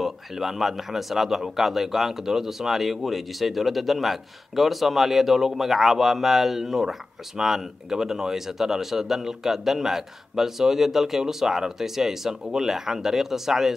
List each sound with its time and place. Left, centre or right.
0.0 s speech: centre